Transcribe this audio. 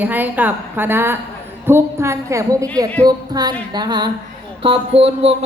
ให้กับคณะทุกท่านแขกผู้มีเกียรติทุกท่านนะคะ ขอบคุณวง